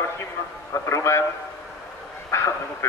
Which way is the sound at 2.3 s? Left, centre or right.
Left.